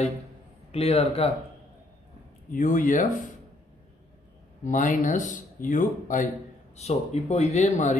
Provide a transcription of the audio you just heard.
கிளியராக இருக்கா? UF minus UI. So இப்போ இதே மாதிரி.